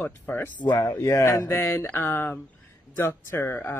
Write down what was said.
First. Wow, yeah. And then Dr.